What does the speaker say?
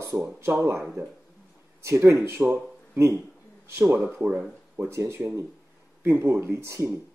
所招来的，且对你说：你是我的仆人，我拣选你，并不离弃你。